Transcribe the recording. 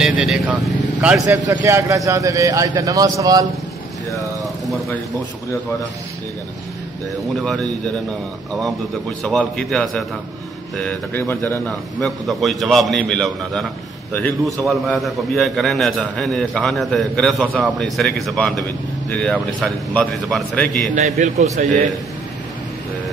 ݙیندے ݙیکھاں۔ قاری صاحب، تساں کیا آکھݨا چاہندے وے اڄ دا نواں سوال؟ جی عمر بھائی، بہت شکریہ تہاݙا، ٹھیک ہے نا۔ تے اوں بارے جیڑھا نا عوام دے اتے کجھ سوال کیتے ہاسے اتھاں، تے تقریباً جیڑھا نا میکوں تاں کوئی جواب نہیں ملا انہاں دا نا۔ تے ہک ݙو سوال میں آہدا کوئی ٻیا کرے نا چا، ہے نا، کہانیاں تے کریسوں اساں اپݨی سرائیکی زبان دے وچ، جیڑھی اپݨی ساری مادری زبان سرائیکی ہے۔ نہیں، بالکل صحیح ہے۔ تے